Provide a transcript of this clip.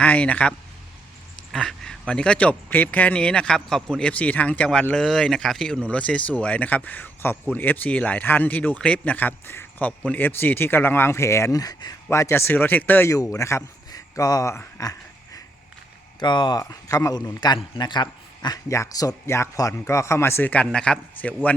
ให้นะครับ อ่ะวันนี้ก็จบคลิปแค่นี้นะครับ ขอบคุณ FC ทางจังหวัดเลยนะครับ ที่อุดหนุนรถสวยๆนะครับ ขอบคุณ FC หลายท่านที่ดูคลิปนะครับ ขอบคุณ FC ที่กำลังวางแผนว่าจะซื้อรถแทรกเตอร์อยู่นะครับ ก็ อ่ะ ก็เข้ามาอุดหนุนกันนะครับอ่ะอยากสดอยากผ่อนก็เข้ามาซื้อกันนะครับ เสี่ยอ้วน